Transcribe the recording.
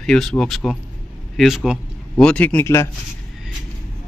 Fuse box को, fuse को, वो ठीक निकला।